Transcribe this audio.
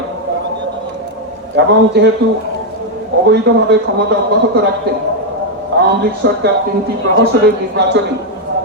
এবং যেহেতু অবৈধভাবে ক্ষমতা অব্যাহত রাখতে আওয়ামী লীগ সরকার তিনটি প্রহসনের নির্বাচনে।